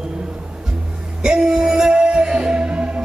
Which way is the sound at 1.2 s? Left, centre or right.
Centre.